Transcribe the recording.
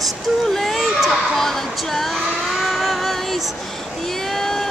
It's too late to apologize. Yeah.